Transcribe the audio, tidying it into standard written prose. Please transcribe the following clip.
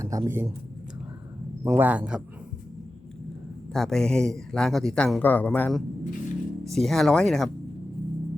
ทำเอง ว่างๆครับ ถ้าไปให้ร้านเขาติดตั้งก็ประมาณ400-500นะครับ